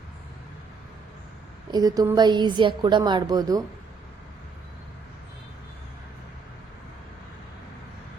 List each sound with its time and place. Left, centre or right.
1.7 s a woman's voice: centre